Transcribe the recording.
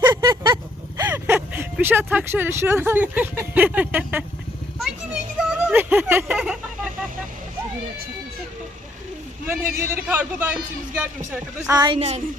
Büşra tak şöyle şurada. Bunların hediyeleri kargodaymış, henüz gelmemiş arkadaşlar. Aynen.